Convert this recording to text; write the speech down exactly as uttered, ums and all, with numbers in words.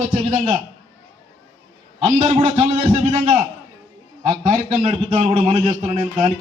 వచ్చే విధంగా, అందరు కూడా కళ్ళు తెరిచే విధంగా ఆ కార్యక్రమం నడిపిద్దామని కూడా మనం చేస్తున్నాను నేను దానికి.